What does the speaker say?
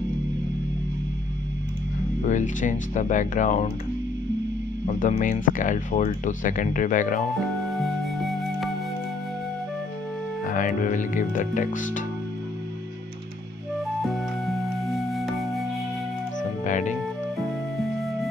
We will change the background of the main scaffold to secondary background, and we will give the text some padding.